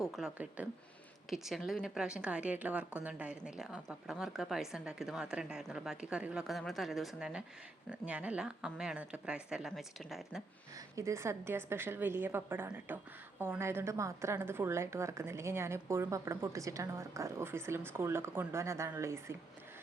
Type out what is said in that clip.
പൂക്കളൊക്കെ ഇട്ട്. കിച്ചണിൽ പിന്നെ പ്രാവശ്യം കാര്യമായിട്ടുള്ള വർക്കൊന്നും ഉണ്ടായിരുന്നില്ല. പപ്പടം വറുക്കുക, പായസം ഉണ്ടാക്കിയത് മാത്രമേ ഉണ്ടായിരുന്നുള്ളൂ. ബാക്കി കറികളൊക്കെ നമ്മൾ തലേദിവസം തന്നെ, ഞാനല്ല അമ്മയാണ് കേട്ടോ പ്രായസം എല്ലാം വെച്ചിട്ടുണ്ടായിരുന്നത്. ഇത് സദ്യ സ്പെഷ്യൽ വലിയ പപ്പടമാണ് കേട്ടോ. ഓണായതുകൊണ്ട് മാത്രമാണ് ഇത് ഫുള്ളായിട്ട് വറുക്കുന്നില്ലെങ്കിൽ ഞാനെപ്പോഴും പപ്പടം പൊട്ടിച്ചിട്ടാണ് വറുക്കാറ്. ഓഫീസിലും സ്കൂളിലൊക്കെ കൊണ്ടുപോകാൻ അതാണല്ലോ ഈസി.